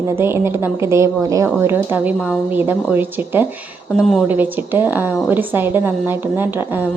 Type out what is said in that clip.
എന്നിട്ട് നമുക്ക് ഇതേപോലെ ഓരോ തവി മാവും വീതം ഒഴിച്ചിട്ട് ഒന്ന് മൂടി വെച്ചിട്ട് ഒരു സൈഡ് നന്നായിട്ടൊന്ന്.